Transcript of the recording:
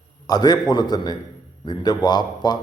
അതേപോലെ തന്നെ നിന്റെ വാപ്പ.